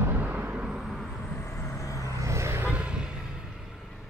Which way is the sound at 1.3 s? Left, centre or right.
Left.